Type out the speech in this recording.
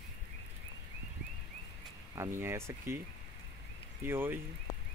A minha é essa aqui. E hoje